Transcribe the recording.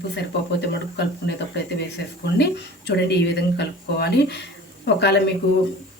సరిపోతే మటుకు కలుపుకునేటప్పుడు అయితే వేసేసుకోండి. చూడండి, ఈ విధంగా కలుపుకోవాలి. ఒకవేళ మీకు